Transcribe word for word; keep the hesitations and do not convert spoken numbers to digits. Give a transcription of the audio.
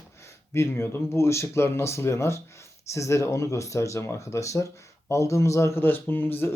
Bilmiyordum. Bu ışıklar nasıl yanar? Sizlere onu göstereceğim arkadaşlar. Aldığımız arkadaş bunu bize